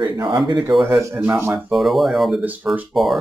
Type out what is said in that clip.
Great, now I'm going to go ahead and mount my photo eye onto this first bar.